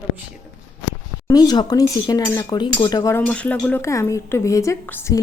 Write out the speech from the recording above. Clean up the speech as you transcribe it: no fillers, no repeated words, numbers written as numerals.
বসিয়ে দেবো। আমি যখনই চিকেন রান্না করি, গোটা গরম মশলাগুলোকে আমি একটু ভেজে।